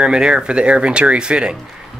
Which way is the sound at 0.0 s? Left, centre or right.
Centre.